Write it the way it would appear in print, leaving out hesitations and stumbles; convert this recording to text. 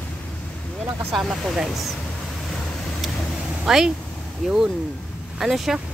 Yan ang kasama ko, guys. Ay, yun. Ano siya?